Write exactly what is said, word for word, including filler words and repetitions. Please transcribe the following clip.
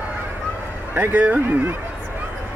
Thank you.